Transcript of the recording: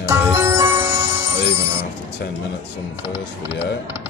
Even after 10 minutes on the first video.